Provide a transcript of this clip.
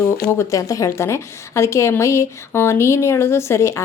ಹೋಗುತ್ತೆ ಅಂತ ಹೇಳ್ತಾನೆ. ಅದಕ್ಕೆ ಮೈ, ನೀನು ಹೇಳೋದು ಸರಿ.